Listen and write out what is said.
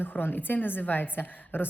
І це називається.